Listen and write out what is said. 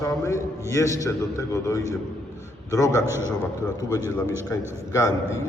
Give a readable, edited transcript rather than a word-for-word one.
Jeszcze do tego dojdzie droga krzyżowa, która tu będzie dla mieszkańców Gandii.